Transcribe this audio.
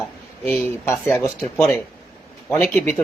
এই 5ই আগস্টের পরে অনেকে।